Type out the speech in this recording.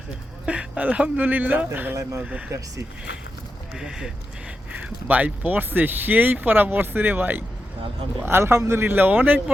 আলহামদুলিল্লাহ। রাতের বেলায় মাছ ধরতে আসছি, ঠিক আছে। ভাই পড়ছে, সেই পড়া পড়ছে রে ভাই। আলহামদুলিল্লাহ। আলহামদুলিল্লাহ, অনেক।